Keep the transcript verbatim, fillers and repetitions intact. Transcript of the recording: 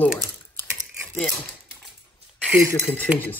Lord. Then here's your contingency.